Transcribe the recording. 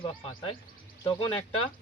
বা পাতায়, তখন একটা।